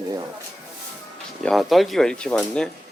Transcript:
야, 딸기가 이렇게 많네.